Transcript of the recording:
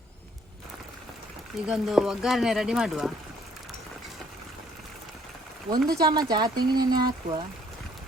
ಈಗೊಂದು ಒಗ್ಗರಣೆ ರೆಡಿ ಮಾಡುವ. 1 ಚಮಚ ತೆಂಗಿನೆಣ್ಣೆ ಹಾಕುವ.